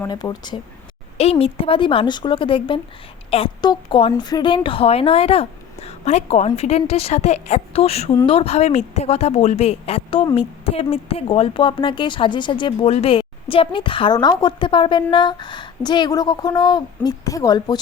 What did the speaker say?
মনে পড়ছে। এই মিথ্যেবাদী মানুষগুলোকে দেখবেন এত কনফিডেন্ট হয় না এরা, মানে কনফিডেন্টের সাথে এত সুন্দরভাবে মিথ্যে কথা বলবে, এত মিথ্যে মিথ্যে গল্প আপনাকে সাজিয়ে সাজিয়ে বলবে যে আপনি ধারণাও করতে পারবেন না যে এগুলো কখনো মিথ্যে গল্প।